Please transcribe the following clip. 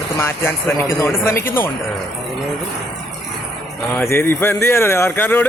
മാറ്റാൻ ശ്രമിക്കുന്നുമുണ്ട്. ആ ശരി, ഇപ്പൊ എന്ത് ചെയ്യാനാണ് സർക്കാരിനോട്?